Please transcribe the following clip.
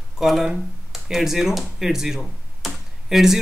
colon 8080.